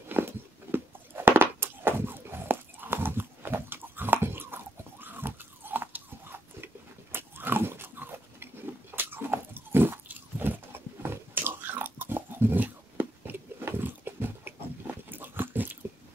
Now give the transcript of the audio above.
(no speech)